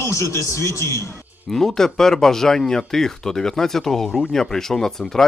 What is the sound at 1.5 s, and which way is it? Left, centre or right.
Speech, centre.